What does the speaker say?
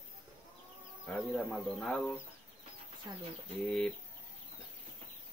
Ávila Maldonado. Saludos. Y.